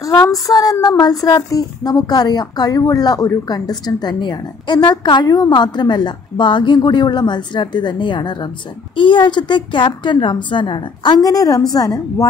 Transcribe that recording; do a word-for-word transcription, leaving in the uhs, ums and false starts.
റംസാൻ എന്ന മത്സരാർത്ഥി നമുക്കറിയാം കഴിവുള്ള ഒരു കണ്ടസ്റ്റന്റ് തന്നെയാണ്. എന്നാൽ കഴിവ് മാത്രമല്ല, ഭാഗ്യം കൂടിയുള്ള മത്സരാർത്ഥി തന്നെയാണ് റംസാൻ. ഈ ആഴ്ചത്തെ ക്യാപ്റ്റൻ റംസാനാണ്. അങ്ങനെ റംസാന്.